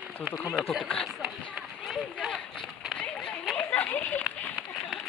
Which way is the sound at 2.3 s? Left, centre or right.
Centre.